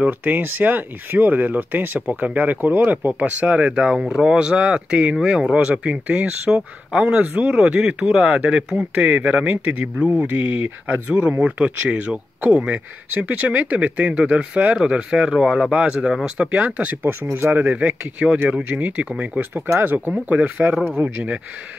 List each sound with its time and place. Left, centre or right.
0.0 s speech: right
6.5 s speech: centre
7.2 s speech: right
7.5 s speech: centre
11.2 s speech: right
19.5 s speech: right
20.1 s speech: right